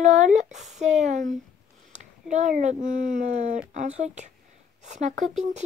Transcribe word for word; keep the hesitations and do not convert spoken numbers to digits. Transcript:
LOL, c'est euh, LOL, euh, un truc. C'est ma copine qui